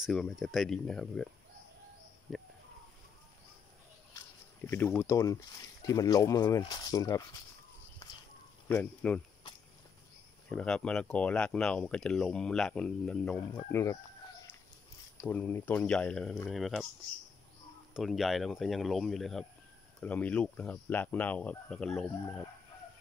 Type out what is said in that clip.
ซึมมาจากใต้ดินนะครับเพื่อน เนี่ย เดี๋ยวไปดูต้นที่มันล้มนะเพื่อนนู่นครับ เพื่อนนู่น เห็นไหมครับมะละกอรากเน่ามันก็จะล้มรากมันนมครับนู่นครับ ต้นนี้ต้นใหญ่เลยเห็นไหมครับ ต้นใหญ่แล้วมันก็ยังล้มอยู่เลยครับ เรามีลูกนะครับรากเน่าครับแล้วก็ล้มนะครับ